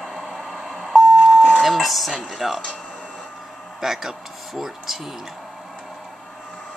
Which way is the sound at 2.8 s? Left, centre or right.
Centre.